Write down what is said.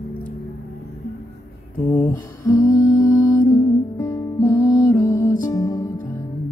또 하루 멀어져.